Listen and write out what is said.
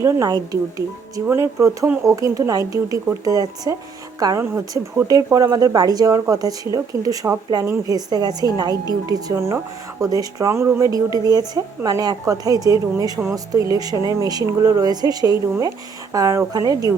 Night duty. জীবনের প্রথম ও কিন্তু নাইট ডিউটি করতে যাচ্ছে। কারণ হচ্ছে ভোটের পর আমাদের বাড়ি যাওয়ার কথা ছিল, কিন্তু সব প্ল্যানিং ভেস্তে গেছে এই নাইট ডিউটির জন্য। ওদের স্ট্রং রুমে ডিউটি দিয়েছে, মানে এক কথায় যে রুমে সমস্ত ইলেকশনের মেশিনগুলো রয়েছে সেই রুমে, আর ওখানে ডিউটি।